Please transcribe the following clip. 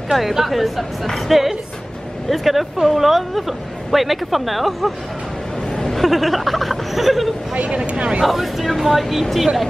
Go, because this is going to fall on the floor. Wait, make a thumbnail. How are you going to carry it? I was doing my ET.